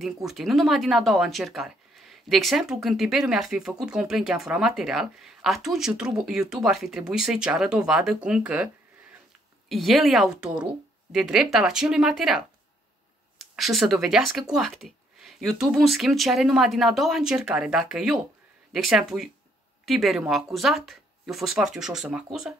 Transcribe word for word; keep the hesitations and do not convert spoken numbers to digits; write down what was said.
Din curte, nu numai din a doua încercare. De exemplu, când Tiberiu mi-ar fi făcut complaint că am furat material, atunci YouTube, YouTube ar fi trebuit să-i ceară dovadă cum că el e autorul de drept al acelui material și să dovedească cu acte. YouTube, în schimb, cere numai din a doua încercare. Dacă eu, de exemplu, Tiberiu m-a acuzat, i-a fost foarte ușor să mă acuză.